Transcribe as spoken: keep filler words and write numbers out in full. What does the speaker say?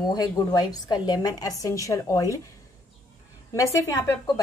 वो है good vibes का lemon essential oil. मैं सिर्फ यहाँ पे आपको।